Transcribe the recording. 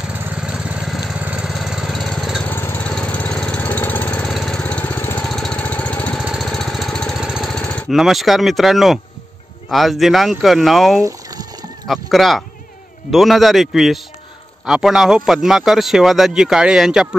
नमस्कार मित्रांनो, आज दिनांक 9/11/2021 आपण आहो पद्माकर सेवादासजी काळे यांच्या.